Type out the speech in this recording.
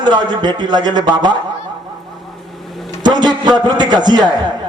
रावजी भेटीला गेले, बाबा तुमची प्रकृती कशी आहे?